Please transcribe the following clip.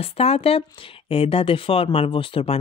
State e date forma al vostro